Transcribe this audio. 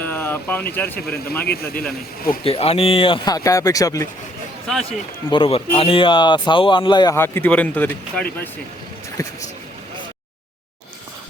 375 पर्यंत मागितलं, दिला नाही. ओके, आणि काय अपेक्षा आपली? 600. बरोबर. आणि साहो आणलाय हा कितीपर्यंत तरी? 550.